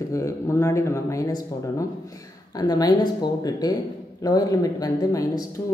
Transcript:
முன்னாடி நம்ம மைனஸ் போடணும். அந்த மைனஸ் போட்டுட்டு லோயர் லிமிட் வந்து மைனஸ் டூ.